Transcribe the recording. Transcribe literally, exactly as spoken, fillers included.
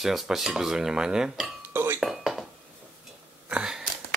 Всем спасибо за внимание. Ой.